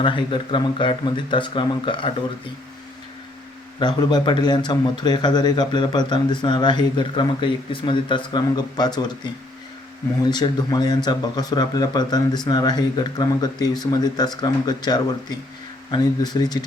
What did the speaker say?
आहे. गट क्रमांक 8मध्ये तास क्रमांक 8वरती राहुलभाई पाटील यांचा मथुर 1001 आपल्याला पळताना दिसणार आहे. गट क्रमांक 31मध्ये तास क्रमांक 5वरती मोहन शेठ धुमाळे यांचा बकासूर आपल्याला पळताना दिसणार आहे. गट क्रमांक 23मध्ये तास क्रमांक 4वरती आणि दुसरी चिठी.